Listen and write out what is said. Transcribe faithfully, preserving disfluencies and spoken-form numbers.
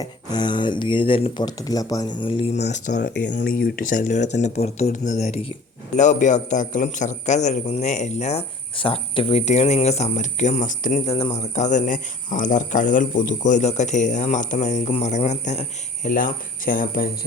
രീതി തന്നെ പുറത്തിട്ടില്ല. അപ്പോൾ ഞങ്ങൾ ഈ മാസത്തോടെ ഞങ്ങൾ ഈ യൂട്യൂബ് ചാനലിലൂടെ തന്നെ പുറത്തു വിടുന്നതായിരിക്കും. എല്ലാ ഉപയോക്താക്കളും സർക്കാർ നൽകുന്ന എല്ലാ സർട്ടിഫിക്കറ്റുകളും നിങ്ങൾ സമർപ്പിക്കുക. മസ്റ്റിന് തന്നെ മറക്കാതെ തന്നെ ആധാർ കാർഡുകൾ പുതുക്കുക. ഇതൊക്കെ ചെയ്താൽ മാത്രമേ നിങ്ങൾക്ക് മടങ്ങാത്ത എല്ലാം പെൻഷൻ.